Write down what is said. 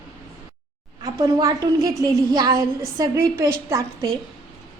आपण वाटून घेतलेली ही सगळी पेस्ट टाकते.